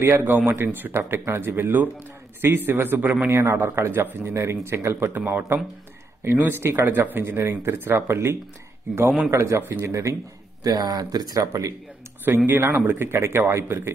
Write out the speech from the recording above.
Periyar Government Institute of Technology Vellore, Sri Sivasubramania Nadar College of Engineering Chengalpattu மாவட்டம், University College of Engineering Tiruchirappalli, Government College of Engineering Tiruchirappalli. So இங்கெல்லாம் நம்மளுக்கு கிடைக்க வாய்ப்பு இருக்குது.